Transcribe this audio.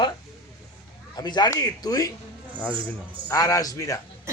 আমি জানি তুই আসবি না, আর আসবি না।